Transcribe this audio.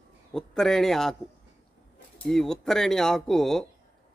ఉత్తరేణి ఆకు. ఈ ఉత్తరేణి ఆకు.